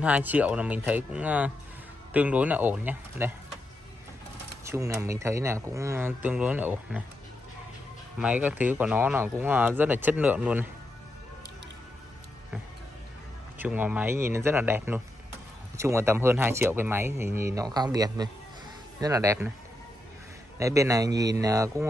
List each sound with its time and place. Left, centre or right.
0.0 s speech: centre
4.6 s speech: centre
8.2 s speech: centre
13.6 s speech: centre
20.5 s speech: centre